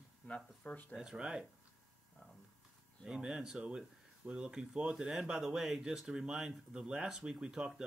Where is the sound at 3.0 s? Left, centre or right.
Centre.